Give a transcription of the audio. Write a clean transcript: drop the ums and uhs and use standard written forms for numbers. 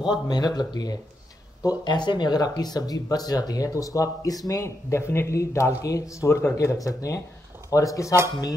बहुत मेहनत लगती है। तो ऐसे में अगर आपकी सब्जी बच जाती है तो उसको आप इसमें डेफिनेटली डाल के स्टोर करके रख सकते हैं। और इसके साथ मिलने